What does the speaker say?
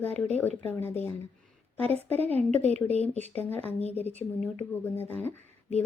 ഒരു പ്രവണതയാണ്. പരസ്പരം രണ്ടുപേരുടെയും ഇഷ്ടങ്ങൾ അംഗീകരിച്ച് മുന്നോട്ടു പോകുന്നതാണ്.